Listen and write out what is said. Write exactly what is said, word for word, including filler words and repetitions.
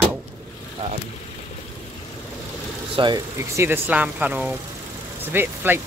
Out. Um, so you can see the slam panel. It's a bit flaked.